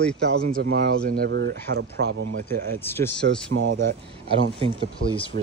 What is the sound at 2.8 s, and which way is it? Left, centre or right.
Speech, centre.